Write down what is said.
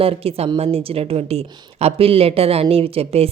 సంబంధించినటువంటి appeal letter అని చెప్పేసి.